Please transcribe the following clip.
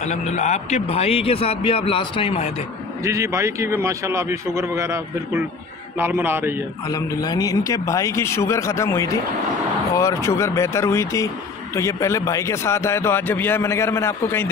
अल्हम्दुलिल्लाह। आपके भाई के साथ भी आप लास्ट टाइम आए थे? जी, भाई की भी माशाल्लाह अभी शुगर वगैरह बिल्कुल नॉर्मल आ रही है। अल्हम्दुलिल्लाह। यानी इनके भाई की शुगर ख़त्म हुई थी और शुगर बेहतर हुई थी, तो ये पहले भाई के साथ आए, तो आज जब ये आए मैंने कहा मैंने आपको कहीं।